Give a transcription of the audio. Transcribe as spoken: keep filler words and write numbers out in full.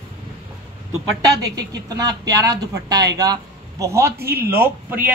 दुपट्टा देखिए कितना प्यारा दुपट्टा आएगा, बहुत ही लोकप्रिय।